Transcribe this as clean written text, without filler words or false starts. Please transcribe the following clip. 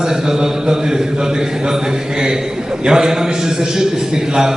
Do tych, ja mam jeszcze zeszyty z tych lat.